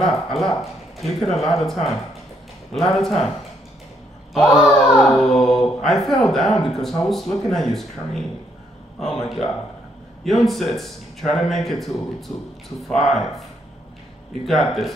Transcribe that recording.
A lot. Click it a lot of time. A lot of time. Oh, I fell down because I was looking at your screen. Oh my God. You're on 6. Try to make it to 5. You got this.